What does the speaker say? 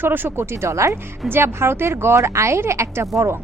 ১৬০০ কোটি ডলার, যা ভারতের গড় আয়ের একটা বড়।